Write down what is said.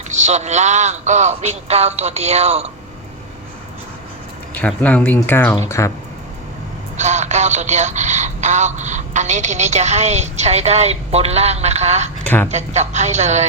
ส่วนล่างก็วิ่ง9ตัวเดียว ครับล่างวิ่ง9ครับ ค่ะ9ตัวเดียว เอาอันนี้ทีนี้จะให้ใช้ได้บนล่างนะคะ ครับ จะจับให้เลย